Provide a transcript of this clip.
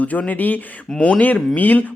দুজনেরই মনের মিল।